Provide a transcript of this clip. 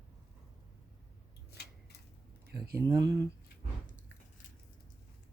여기는.